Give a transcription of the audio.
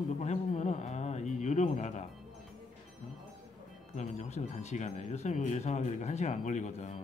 몇 번 해보면은 아, 이 요령을 알아. 응? 그러면 이제 훨씬 더 단시간에. 선생님 예상하기에 1시간 안 걸리거든.